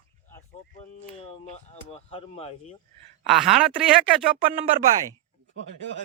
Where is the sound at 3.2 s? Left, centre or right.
Centre.